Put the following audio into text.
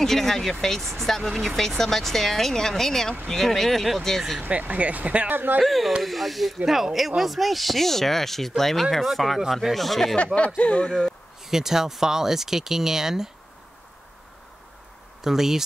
You to have your face, stop moving your face so much there. Hey now, hey now. You're going to make people dizzy. Wait, okay. I have nice clothes, you know, No, it was my shoe. Sure, she's blaming her fart on her shoe. I'm not going to go spend $100 to go to You can tell fall is kicking in. The leaves